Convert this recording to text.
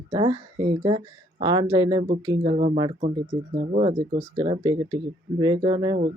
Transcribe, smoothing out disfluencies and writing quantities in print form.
ಅಂತ. ಈಗ ಆನ್ಲೈನೇ ಬುಕ್ಕಿಂಗ್ ಅಲ್ವಾ ಮಾಡ್ಕೊಂಡಿದ್ದಿದ್ದು ನಾವು, ಅದಕ್ಕೋಸ್ಕರ ಬೇಗ ಟಿಕೆಟ್ ಬೇಗನೆ ಹೋಗಿ.